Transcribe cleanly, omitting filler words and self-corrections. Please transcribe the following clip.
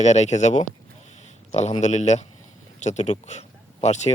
জায়গায় রেখে যাব। তো আলহামদুলিল্লাহ যতটুকু পারছি।